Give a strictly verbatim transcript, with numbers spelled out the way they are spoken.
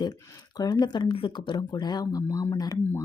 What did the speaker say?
குழந்த பிறந்ததுக்கப்புறம் கூட அவங்க மாமனார்.